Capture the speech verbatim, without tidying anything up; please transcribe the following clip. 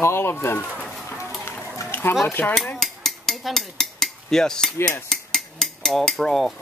All of them. How much are they? eight hundred. Yes. Yes. All for all.